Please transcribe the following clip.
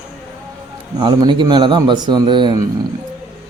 4 மணிக்கு மேலே தான் பஸ் வந்து.